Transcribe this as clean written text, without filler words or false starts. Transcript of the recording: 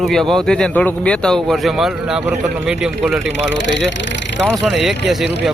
રૂપિયા ભાવ થયો છે ને થોડુંક બેતા ઉપર છે માલ. અને આ પ્રકારનો મીડિયમ ક્વોલિટી માલ હોતો છે. 381 રૂપિયા.